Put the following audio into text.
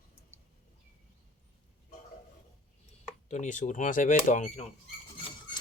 ตัวนี้สูตรห่อใส่ใบตองพี่น้อง